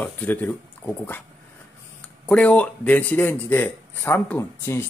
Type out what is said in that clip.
ずれてる。ここか。これを電子レンジで3分チンし